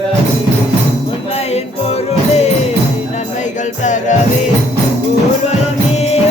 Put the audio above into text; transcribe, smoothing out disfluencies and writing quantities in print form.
உண்மையின் பொருளே நன்மைகள் பெறவே ஊர்வலம்.